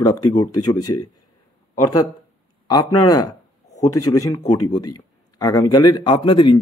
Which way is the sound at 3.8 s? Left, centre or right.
Left.